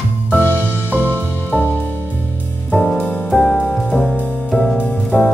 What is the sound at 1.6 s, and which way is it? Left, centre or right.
Music, left.